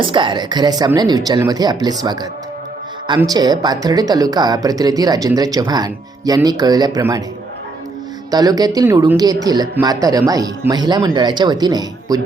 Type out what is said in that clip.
नमस्कार, खऱ्या सामना न्यूज चॅनलमध्ये आपले स्वागत. आमचे पाथर्डी तालुका प्रतिनिधी राजेंद्र चव्हाण यांनी कळवल्याप्रमाणे तालुक्यातील निवडुंगे येथील माता रमाई महिला मंडळाच्या वतीने पूज्य.